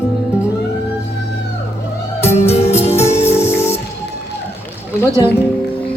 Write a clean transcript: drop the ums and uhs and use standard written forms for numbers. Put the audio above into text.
Володя.